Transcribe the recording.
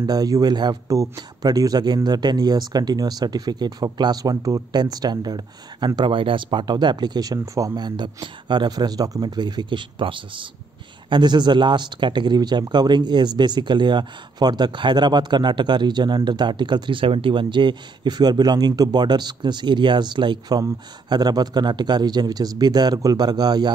You will have to produce again the 10 years continuous certificate for class 1 to 10th standard and provide as part of the application form and the reference document verification process. And this is the last category which I'm covering is basically for the Hyderabad Karnataka region under the Article 371J. If you are belonging to border areas like from Hyderabad Karnataka region, which is Bidar, Gulbarga,